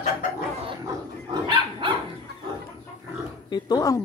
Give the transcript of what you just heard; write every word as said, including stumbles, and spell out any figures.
Ito ang